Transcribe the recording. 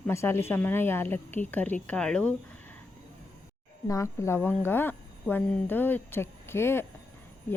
ಮಸಾಲೆ ಸಾಮಾನು ಏಲಕ್ಕಿ, ಕರಿಕಾಳು, 4 ಲವಂಗ, 1 ಚಕ್ಕೆ.